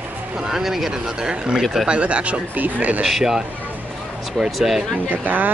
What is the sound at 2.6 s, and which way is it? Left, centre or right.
Speech, right.